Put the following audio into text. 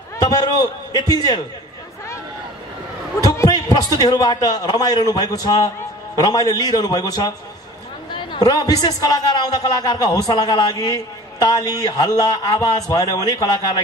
तपाईहरू यतिन्जेल थुप्रै प्रस्तुतिहरूबाट रमाइरहनु भएको छ, रमाइलो लिइरहनु भएको छ र विशेष कलाकार आउँदा कलाकारका हौसलाका लागि ताली, हल्ला, आवाज भएन भने कलाकारलाई।